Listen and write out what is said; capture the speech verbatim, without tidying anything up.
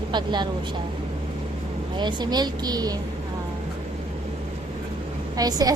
Ipaglaro siya. Ayan si Milky. Ah. Ay si.